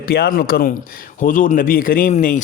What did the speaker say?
پیار نال کروں۔ حضور نبی کریم نے۔